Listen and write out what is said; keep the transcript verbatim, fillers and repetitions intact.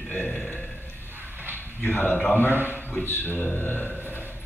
Uh, you had a drummer, which uh,